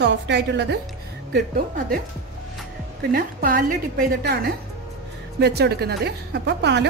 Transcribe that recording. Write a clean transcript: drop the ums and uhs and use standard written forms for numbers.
Soft ആയിട്ടുള്ളത് കിട്ടും. അത് പിന്നെ പാലിൽ ഡിപ്പ് ചെയ്തിട്ടാണ് വെച്ചെടുക്കുന്നത്. അപ്പോൾ പാൽ